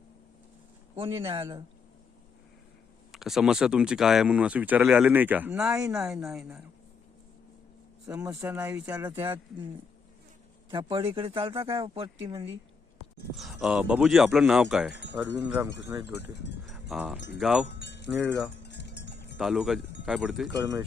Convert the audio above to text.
कोणी नाही आलं. का समस्या तुमची काय आहे म्हणून असं विचारायला आले नाही का? नाही नाही नाही नाही, समस्या नाही विचारलं. त्या त्या पडीकडे चालता काय पट्टीमध्ये? बाबूजी, आपलं नाव काय? अरविंद रामकृष्ण धोटे. हा, गाव? निळगाव. तालुका काय पडते? कळमेश्वर.